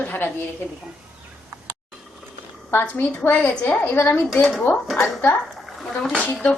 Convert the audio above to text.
ঢাকা দিয়ে রেখে দিলাম। 5 মিনিট হয়ে গেছে। এবার আমি দেখব আলুটা মোটামুটি সিদ্ধ।